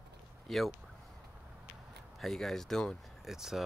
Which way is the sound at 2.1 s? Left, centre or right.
Centre.